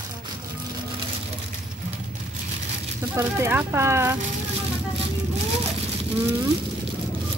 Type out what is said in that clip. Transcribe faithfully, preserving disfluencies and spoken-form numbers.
Seperti apa? Hmm.